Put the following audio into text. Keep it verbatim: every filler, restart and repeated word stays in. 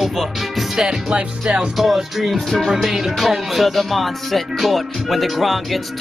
Over. Static lifestyles cause dreams to remain in comas. To the mindset court when the grind gets.